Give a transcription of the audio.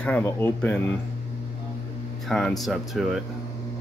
Kind of an open concept to it.